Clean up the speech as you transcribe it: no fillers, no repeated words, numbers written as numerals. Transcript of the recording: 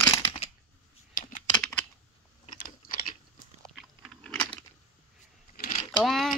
Go on.